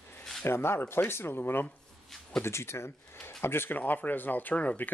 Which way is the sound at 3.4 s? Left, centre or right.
Left.